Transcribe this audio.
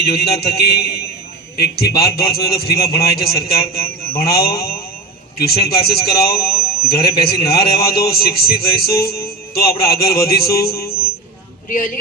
યોજના થકી 1થી 12 ધોરણ સુધી તો ફ્રીમાં ભણાવે છે સરકાર. ભણાવો, ટ્યુશન ક્લાસીસ કરાવો, ઘરે બેસી ના રહેવા દો. શિક્ષિત રહીશું તો આપણે આગળ વધીશું. Really.